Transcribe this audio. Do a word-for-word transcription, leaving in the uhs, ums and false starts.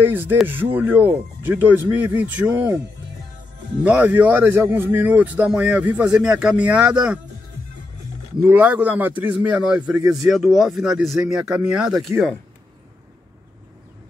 De julho de dois mil e vinte e um, nove horas e alguns minutos da manhã. Vim fazer minha caminhada no Largo da Matriz sessenta e nove, freguesia do Ó. Finalizei minha caminhada aqui, ó.